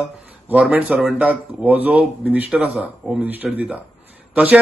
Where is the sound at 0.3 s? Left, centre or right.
Right.